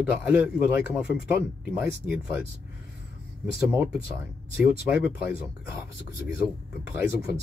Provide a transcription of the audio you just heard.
Alle über 3,5 Tonnen, die meisten jedenfalls. Müsst ihr Maut bezahlen. CO2-Bepreisung. Oh, sowieso Bepreisung von